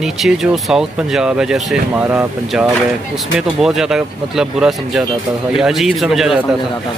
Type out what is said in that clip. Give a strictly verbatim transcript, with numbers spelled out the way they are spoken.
नीचे जो साउथ पंजाब है, जैसे हमारा पंजाब है, उसमें तो बहुत ज़्यादा मतलब बुरा समझा जाता था या अजीब समझा जाता था।